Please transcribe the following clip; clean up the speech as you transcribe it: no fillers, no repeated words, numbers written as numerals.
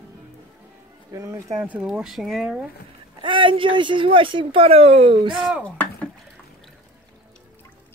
You want to move down to the washing area? And Joyce is washing bottles. No.